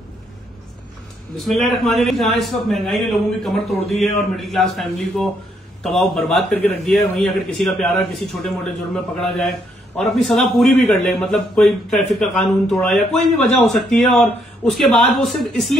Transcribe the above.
बिस्मिल्लाहिर्रहमानिर्रहीम। जहां इस वक्त महंगाई ने लोगों की कमर तोड़ दी है और middle class family को तबाह बर्बाद करके रख दिया है, वहीं अगर किसी का प्यारा किसी छोटे मोटे जुर्म में पकड़ा जाए और अपनी सजा पूरी भी कर ले, मतलब कोई ट्रैफिक का कानून तोड़ा या कोई भी वजह हो सकती है, और उसके बाद वो सिर्फ इसलिए।